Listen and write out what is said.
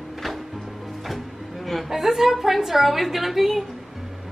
Is this how pranks are always gonna be?